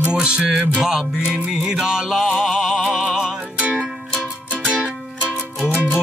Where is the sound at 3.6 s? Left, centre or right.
Centre.